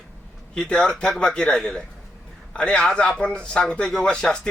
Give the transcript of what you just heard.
ही त्यावर थकबाकी राहिलेलं आहे. आणि आज आपण सांगतोय की बाबा शास्ती.